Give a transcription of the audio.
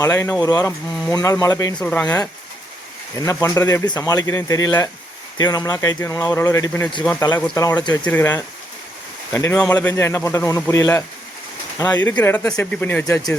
மழை இன்னும் ஒரு வாரம் 3 நாள் மழை பெய்யுன்னு சொல்கிறாங்க. என்ன பண்ணுறது, எப்படி சமாளிக்கிறதுன்னு தெரியல. தீவனம்லாம் கை தீவனம்லாம் ஓரளவு ரெடி பண்ணி வச்சுருக்கோம். தலை குத்தெல்லாம் உடச்சி வச்சுருக்கிறேன். கண்டினியூவாக மழை பெஞ்சால் என்ன பண்ணுறதுன்னு ஒன்றும் புரியல. ஆனால் இருக்கிற இடத்த சேஃப்டி பண்ணி வச்சாச்சு.